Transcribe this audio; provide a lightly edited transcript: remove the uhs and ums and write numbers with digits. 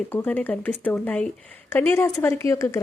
ఎక్కువగానే కనిపిస్తూ ఉన్నాయి. కన్యరాశి వారికి యొక్క